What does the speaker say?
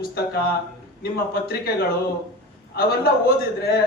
ಪುಸ್ತಕ, ನಿಮ್ಮ ಪತ್ರಿಕೆಗಳು ಅವೆಲ್ಲ ಓದಿದ್ರೆ.